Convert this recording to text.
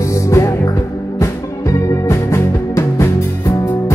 Снег.